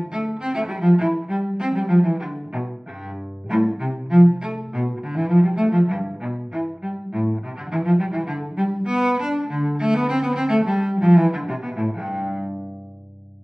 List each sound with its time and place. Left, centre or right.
0.2 s music: centre
1.1 s cello: centre